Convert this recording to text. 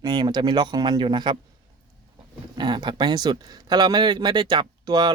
นี่มันจะมีล็อกของมันอยู่นะครับ ผลักไปให้สุด ถ้าเราไม่ได้จับตัว